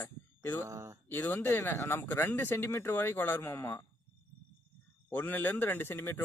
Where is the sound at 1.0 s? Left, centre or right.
Left.